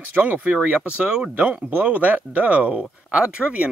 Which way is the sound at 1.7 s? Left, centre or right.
Right.